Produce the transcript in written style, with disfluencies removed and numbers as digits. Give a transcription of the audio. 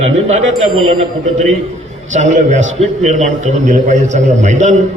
ग्रामीण भागातल्या मुलांना कुठंतरी चांगलं व्यासपीठ निर्माण करून दिलं पाहिजे, चांगलं मैदान.